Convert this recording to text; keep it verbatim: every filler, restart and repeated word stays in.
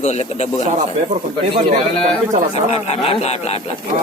డబ్బు సార్, ఆ పేపర్ కొంచెం పంపించాలా సార్? అట్లా అట్లా అట్లా.